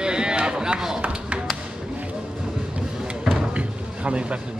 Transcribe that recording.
Coming back.